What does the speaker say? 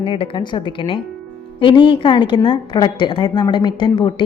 തന്നെ എടുക്കാൻ ശ്രദ്ധിക്കണേ. ഇനി ഈ കാണിക്കുന്ന പ്രൊഡക്റ്റ്, അതായത് നമ്മുടെ മിറ്റൻ ബൂട്ടി.